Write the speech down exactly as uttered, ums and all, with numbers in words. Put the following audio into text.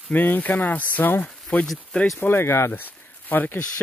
Minha encanação foi de três polegadas. A hora que